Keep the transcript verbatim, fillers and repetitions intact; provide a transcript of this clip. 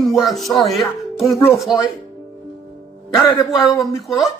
Wè soya, kon blofoy. Gade de pou ayo micro.